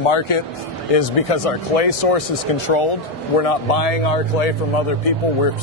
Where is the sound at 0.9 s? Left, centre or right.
Left.